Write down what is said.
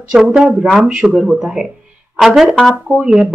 14 gram sugar होता है। अगर आपको यह